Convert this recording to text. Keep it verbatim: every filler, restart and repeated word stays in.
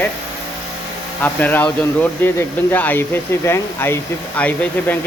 আপনার রাউজান রোড দিয়ে দেখবেন যে IFIC bank, IFIC bank.